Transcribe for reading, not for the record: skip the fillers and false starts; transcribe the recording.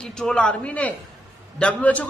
की troll army ने WHO.